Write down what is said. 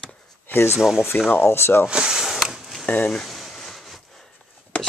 His normal female also. And this